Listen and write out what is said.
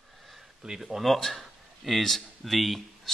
believe it or not, is the